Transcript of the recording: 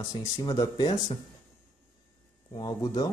Em cima da peça com algodão.